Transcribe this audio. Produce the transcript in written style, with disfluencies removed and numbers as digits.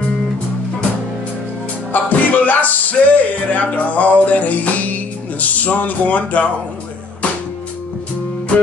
People, I said, after all that evening, the sun's going down.